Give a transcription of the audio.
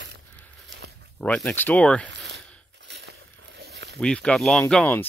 Right next door, we've got Long Gone.